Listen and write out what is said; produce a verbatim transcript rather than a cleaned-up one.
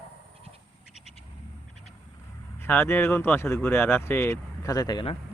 সারাদিন এরকম তোমার সাথে ঘুরে আর রাত্রে খাঁচায় থাকে না?